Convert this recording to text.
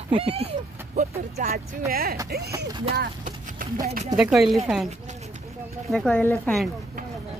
वो तोर चाचू है या। देखो एलिफेंट, देखो एलिफेंट।